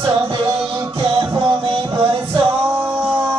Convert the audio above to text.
Someday you care for me, but it's all.